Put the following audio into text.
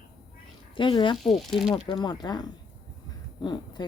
แค่เหลือปลูกกินหมดไปหมดแล้ว